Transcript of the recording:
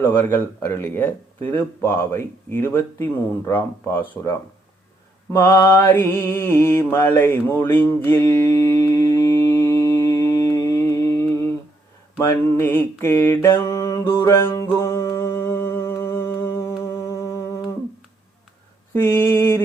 அவர்கள் அருளிய திருப்பாவை 23ஆம் பாசுரம். மாரி மலை முழிஞ்சில் மன்னி கிடந்துறங்கும். சீரி.